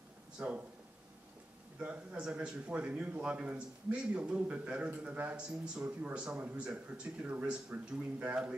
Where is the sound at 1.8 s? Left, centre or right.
Centre.